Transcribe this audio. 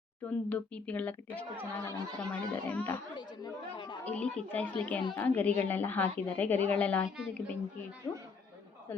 ಎಷ್ಟೊಂದು ಪೀಪಿಗಳೆಲ್ಲ ಕಟ್ಟಿ ಎಷ್ಟು ಚೆನ್ನಾಗಿ ಅಲಂಕಾರ ಮಾಡಿದ್ದಾರೆ ಅಂತ. ಇಲ್ಲಿ ಕಿಚ್ಚಾಯಿಸಲಿಕ್ಕೆ ಅಂತ ಗರಿಗಳನ್ನೆಲ್ಲ ಹಾಕಿದ್ದಾರೆ. ಗರಿಗಳನ್ನೆಲ್ಲ ಹಾಕಿ ಇದಕ್ಕೆ ಬೆಂಕಿ ಇಟ್ಟು.